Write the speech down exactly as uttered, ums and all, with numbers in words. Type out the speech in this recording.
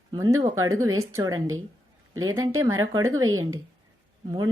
ముందు ఒక అడుగు వేసి చూడండి, లేదంటే మరొక అడుగు వేయండి. మూడు.